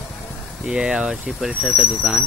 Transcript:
ये आवासीय परिसर का दुकान।